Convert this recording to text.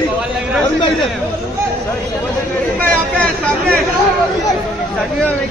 यहाँ पे सामने।